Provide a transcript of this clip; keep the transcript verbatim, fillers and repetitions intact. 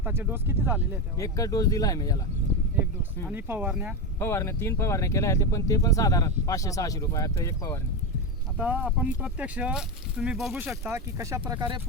त्याचे डोस किती झालेले आहेत त्यावर? एकच डोस दिला आहे मी याला. एक डोस. हम्म. आणि फवारण्या? फवारण्या तीन फवारण्या केल्या आहेत, पण ते पण साधारण पाचशे सहाशे रुपयात एक फवारणी. आता आपण प्रत्यक्ष तुम्ही बघू शकता की कशा प्रकारे.